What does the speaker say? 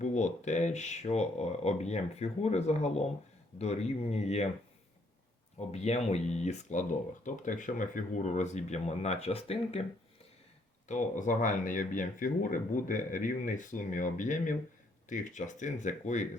Було те, що об'єм фігури загалом дорівнює об'єму її складових. Тобто, якщо ми фігуру розіб'ємо на частинки, то загальний об'єм фігури буде рівний сумі об'ємів тих частин, з якої